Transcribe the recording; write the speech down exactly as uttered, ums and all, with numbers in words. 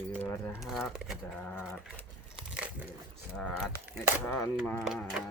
รือรักกระดาษ เรื่องศาสตร์ในทานมา